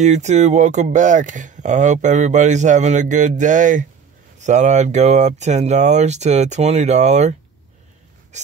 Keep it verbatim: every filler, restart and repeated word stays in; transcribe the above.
YouTube, welcome back. I hope everybody's having a good day. Thought I'd go up ten dollars to twenty dollars.